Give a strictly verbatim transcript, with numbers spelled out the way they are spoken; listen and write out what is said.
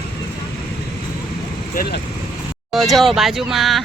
તો જો બાજુમાં.